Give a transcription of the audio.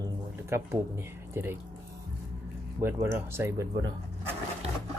กระปุกนี่จะได้ เบิดบ่เนาะใส่เบิดบ่เนาะ